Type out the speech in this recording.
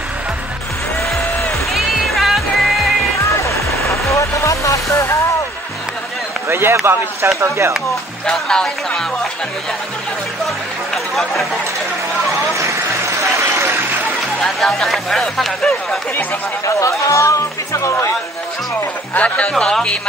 Hey, Rockers! Ang kuha naman, Master House! Kuya Jem, baka may shoutout kayo. Shout out sa mga customer ko dyan. Shout out sa customer. Shout out kay.